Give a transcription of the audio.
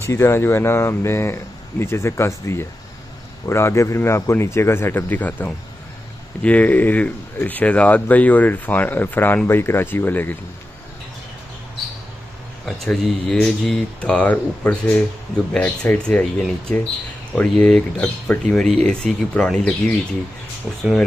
अच्छी तरह जो है ना हमने नीचे से कस दी है। और आगे फिर मैं आपको नीचे का सेटअप दिखाता हूँ। ये शहजाद भाई और फरहान भाई कराची वाले के लिए। अच्छा जी, ये जी तार ऊपर से जो बैक साइड से आई है नीचे, और ये एक डक पट्टी मेरी एसी की पुरानी लगी हुई थी, उसमें।